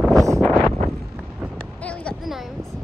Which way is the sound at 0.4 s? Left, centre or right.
Centre.